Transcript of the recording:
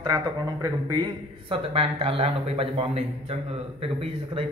ត្រាទុកក្នុងព្រះគម្ពីរសុទ្ធតែបានកើតឡើងនៅពេលបច្ចុប្បន្ននេះ។ អញ្ចឹងព្រះគម្ពីរសេចក្តី